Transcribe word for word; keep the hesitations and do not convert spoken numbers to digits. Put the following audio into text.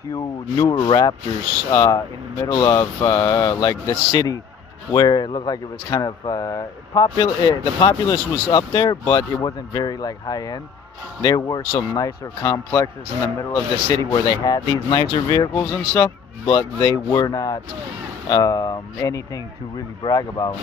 Few newer Raptors uh, in the middle of uh, like the city, where it looked like it was kind of uh, popular. The populace was up there, but it wasn't very like high end. There were some nicer complexes in the middle of the city where they had these nicer vehicles and stuff, but they were not um, anything to really brag about.